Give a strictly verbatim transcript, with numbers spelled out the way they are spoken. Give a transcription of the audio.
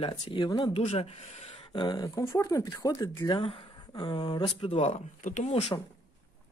І вона дуже е, комфортно підходить для е, розпредвала. Тому що